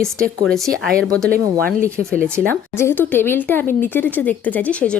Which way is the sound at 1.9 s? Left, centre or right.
Centre.